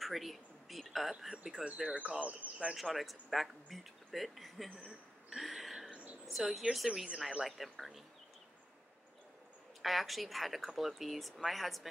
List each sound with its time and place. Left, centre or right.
0.0 s speech: centre
2.1 s speech: right
2.7 s speech: centre
5.3 s a sound: centre
5.9 s a sound: right
6.3 s speech: centre
9.8 s speech: centre